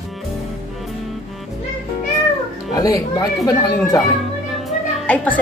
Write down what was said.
Ale, bakit ka ba nakalingon sa akin? Ay,